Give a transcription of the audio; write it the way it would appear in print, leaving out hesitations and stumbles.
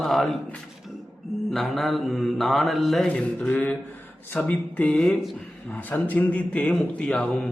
நானல்ல என்று சபித்தே சிந்தித்தே முக்தியாகும்.